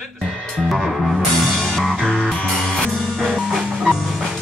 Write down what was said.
(no speech)